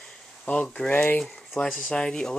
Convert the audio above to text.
All gray, Fly Society.